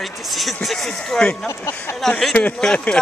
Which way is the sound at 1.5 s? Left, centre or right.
Left.